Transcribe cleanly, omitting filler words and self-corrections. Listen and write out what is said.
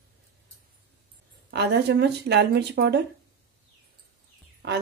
आधा चम्मच लाल मिर्च पाउडर, आधा।